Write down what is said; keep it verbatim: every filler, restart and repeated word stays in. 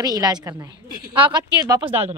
अभी इलाज करना है। आ काट के वापस डाल दो।